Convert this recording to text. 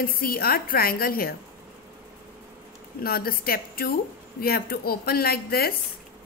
See a triangle here. Now the step 2, you have to open like this.